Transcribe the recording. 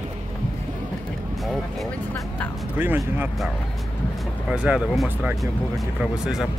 Clima de Natal. Clima de Natal. Rapaziada, vou mostrar aqui um pouco aqui pra vocês.